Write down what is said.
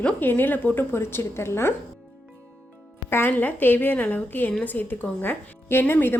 எண்ணெயில் போட்டு பொரிச்சு எடுத்துடலாம். பேனில் தேவையான அளவுக்கு எண்ணெய் சேர்த்துக்கோங்க. எண்ணெய் மிதம்.